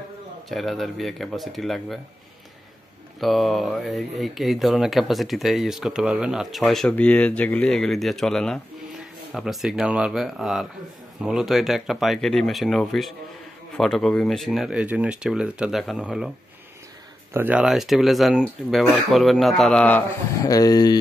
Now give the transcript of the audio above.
4000 BA capacity লাগবে। তো এই ধরনের ক্যাপাসিটিতে ইউজ করতে পারবেন। আর 600 বিএ যেগুলি, এগুলি দিয়ে চলে না, আপনার সিগন্যাল মারবে। আর মূলত এটা একটা পাইকারি মেশিনের অফিস, ফটোকপি মেশিনের, এই জন্য স্টেবিলাইজারটা দেখানো হলো। তো যারা স্টেবিলাইজার ব্যবহার করবেন না তারা এই